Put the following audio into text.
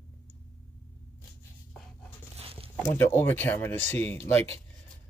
I want the over camera to see, like,